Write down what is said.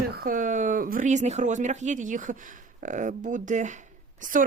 В різних розмірах є, їх буде 40.